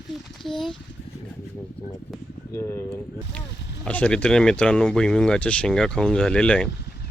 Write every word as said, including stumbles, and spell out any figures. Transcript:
अशा रीतीने मित्रांनो, भुईमुंगाच्या शेंगा खाऊन झालेल्या आहे.